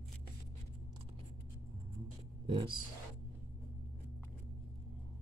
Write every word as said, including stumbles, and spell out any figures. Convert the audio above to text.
This.